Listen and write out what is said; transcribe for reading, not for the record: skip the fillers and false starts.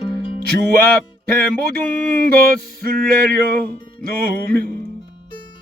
주 앞에 모든 것을 내려놓으며.